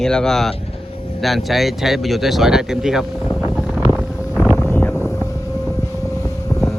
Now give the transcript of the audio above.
นี้แล้วก็ ด้านใช้ประโยชน์ใช้สอยได้เต็มที่ครับ นี่ครับ